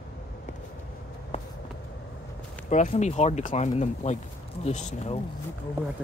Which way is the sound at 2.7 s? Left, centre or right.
Left.